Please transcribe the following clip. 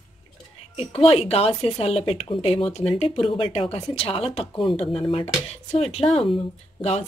ఎక్కువ ఈ గాజు సీసాల్లో పెట్టుకుంటే ఏమవుతుందంటే పురుగు పట్టే అవకాశం చాలా తక్కువ ఉంటుందన్నమాట. సో ఇట్లా గాజు.